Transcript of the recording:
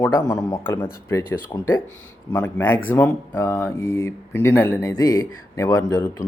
కూడా మనం మొక్కల మీద స్ప్రే చేసుకుంటే మనకు మ్యాక్సిమం ఈ పిండి నల్లి అనేది నివారణ జరుగుతుంది.